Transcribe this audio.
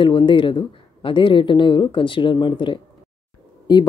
ಒಂದೇ ಇರೋದು, ಅದೇ ರೇಟನ್ನು ಇವರು ಕನ್ಸಿಡರ್ ಮಾಡ್ತಾರೆ. ಈ.